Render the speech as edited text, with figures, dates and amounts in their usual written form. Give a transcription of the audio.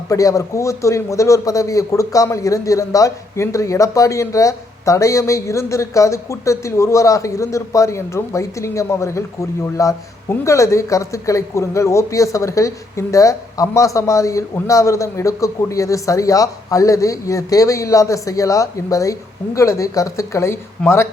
அப்படி அவர் கூவத்தூரில் முதல்வர் பதவியை கொடுக்காமல் இருந்திருந்தால் இன்று எடப்பாடி என்ற தடயமே இருந்திருக்காது, கூட்டத்தில் ஒருவராக இருந்திருப்பார் என்றும் வைத்திலிங்கம் அவர்கள் கூறியுள்ளார். உங்களது கருத்துக்களை கூறுங்கள். ஓபிஎஸ் அவர்கள் இந்த அம்மா சமாதியில் உண்ணாவிரதம் எடுக்கக்கூடியது சரியா அல்லது இது தேவையில்லாத செயலா என்பதை உங்களது கருத்துக்களை மறக்க.